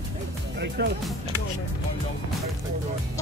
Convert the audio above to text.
Hey, Charlie.